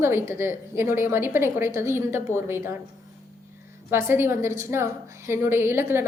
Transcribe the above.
வைத்தது, என்னுடைய மதிப்பெண்ணை குறைத்தது இந்த போர்வை தான். வசதி வந்துருச்சுன்னா என்னுடைய இலக்கில்.